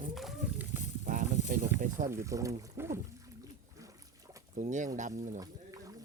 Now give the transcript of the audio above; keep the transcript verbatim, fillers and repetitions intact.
ปลามันไปหลบไปซ่อนอยู่ตรงนู้น ตรงแง่งดำนั่นน่ะ